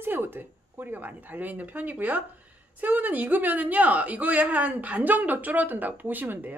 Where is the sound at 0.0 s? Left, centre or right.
Right.